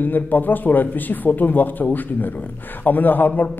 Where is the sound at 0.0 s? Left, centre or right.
Left.